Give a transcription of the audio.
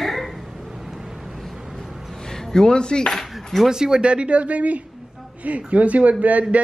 You want to see? You want to see what Daddy does, baby? You want to see what Daddy